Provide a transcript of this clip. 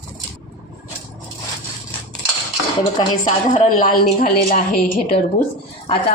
हे बघा, हे साधारण लाल निघालेलं आहे हे टरबूज. आता.